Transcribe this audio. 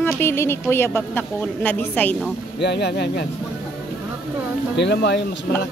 Mga pili ni Kuya Bob na, cool, na design, oh. Yan, yan, yan, yan. Tingnan mo ay mas malaki.